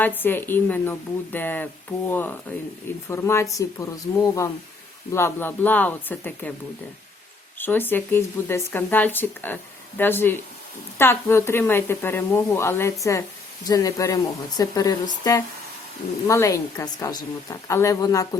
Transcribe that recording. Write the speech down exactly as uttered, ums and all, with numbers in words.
Іменно буде по ін- інформації, по розмовам, бла-бла-бла, оце таке буде. Щось якийсь буде скандальчик. е, Даже так ви отримаєте перемогу, але це вже не перемога, це переросте м, маленька, скажімо так, але вона.